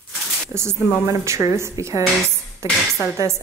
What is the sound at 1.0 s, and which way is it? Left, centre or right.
Speech, right.